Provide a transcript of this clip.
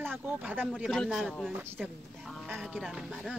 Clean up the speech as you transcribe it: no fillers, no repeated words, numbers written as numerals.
하고 바닷물이 그렇죠. 만나는 지점입니다. 깍이라는 말은.